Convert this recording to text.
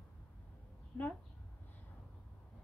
No.